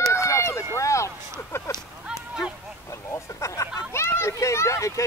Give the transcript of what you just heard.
Itself in the ground. I lost it. It came down. It came.